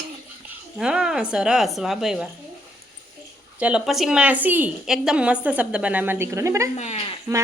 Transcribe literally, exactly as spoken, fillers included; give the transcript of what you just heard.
હા, સરસ, વાહ ભાઈ વાહ. ચલો, પછી માસી. એકદમ મસ્ત શબ્દ બનાવે મારો દીકરો ને બેટા.